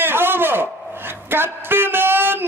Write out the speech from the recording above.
ಹೌದು. ಕತ್ತಿನ.